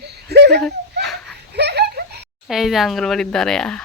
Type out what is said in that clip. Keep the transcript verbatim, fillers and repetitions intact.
এই যে আঙ্গুর বাড়ির দ্বারে।